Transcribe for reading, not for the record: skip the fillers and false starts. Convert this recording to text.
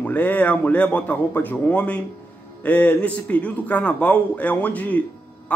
Mulher, a mulher bota roupa de homem. Nesse período do carnaval é onde